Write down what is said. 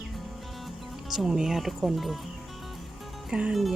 ตรงนี้ค่ะทุกคนดู ก้าน